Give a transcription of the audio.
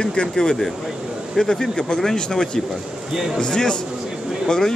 Финка НКВД. Это финка пограничного типа. Здесь пограничный.